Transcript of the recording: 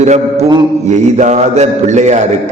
சிறப்பும் எய்தாத பிள்ளையாருக்கு.